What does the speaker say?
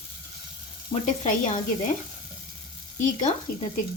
ಮೊಟ್ಟೆ ಫ್ರೈ ಆಗಿದೆ. ಈಗ ಇದನ್ನ ತೆಗೆದು.